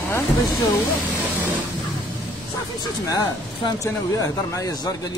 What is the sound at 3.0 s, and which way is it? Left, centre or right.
Speech, left.